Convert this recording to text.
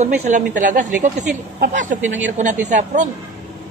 May salamin talaga sa likod kasi papasok din ang aircon natin sa front.